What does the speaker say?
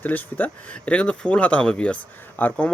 Stylish ফিতা। এটা কিন্তু ফুল হাতা হবে ভিউয়ার্স। আর কম।